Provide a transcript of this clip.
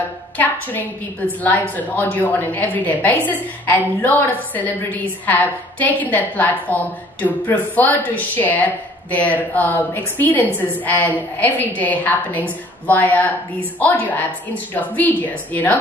capturing people's lives on audio on an everyday basis, and a lot of celebrities have taken that platform to prefer to share their experiences and everyday happenings via these audio apps instead of videos.